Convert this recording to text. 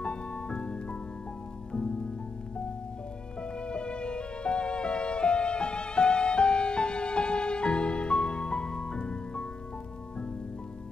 (no speech)